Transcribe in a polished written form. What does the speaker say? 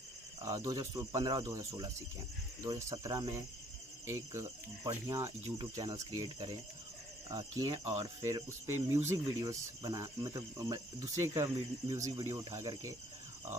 2015 और 2016 सीखे। 2017 में एक बढ़िया YouTube channels create किए और फिर उस पर म्यूज़िक वीडियोस बना, मतलब दूसरे का म्यूज़िक वीडियो उठा करके।